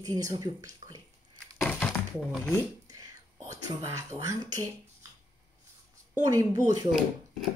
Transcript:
Sono più piccoli. Poi ho trovato anche un imbuto.